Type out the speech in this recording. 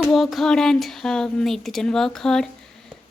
Work hard and need to work hard.